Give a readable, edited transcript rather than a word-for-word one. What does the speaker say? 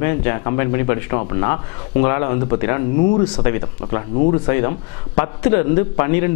Combine பண்ணி படிச்சிட்டோம் அப்படின்னா உங்களால் வந்து பார்த்தீங்கன்னா 100%, ஓகேங்களா, 100% 10லேருந்து 12.